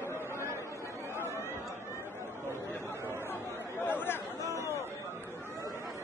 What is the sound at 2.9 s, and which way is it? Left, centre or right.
Chatter, left.